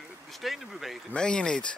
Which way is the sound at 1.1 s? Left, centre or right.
Centre.